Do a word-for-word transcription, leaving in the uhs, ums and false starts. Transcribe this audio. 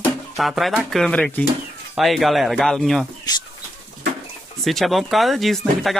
Tá atrás da câmera aqui. Aí, galera, galinha, ó. Sítio é bom por causa disso, né? Muita